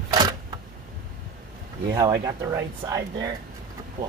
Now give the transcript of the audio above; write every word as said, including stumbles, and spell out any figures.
See how I got the right side there? Well,